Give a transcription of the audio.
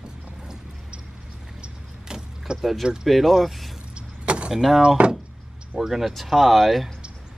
Cut that jerkbait off. And now we're gonna tie.